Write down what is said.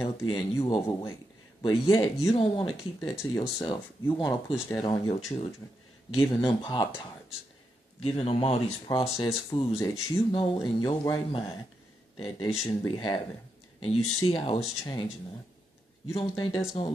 Healthy and you overweight. But yet you don't want to keep that to yourself. You want to push that on your children, giving them Pop-Tarts, giving them all these processed foods that you know in your right mind that they shouldn't be having. And you see how it's changing them. You don't think that's going to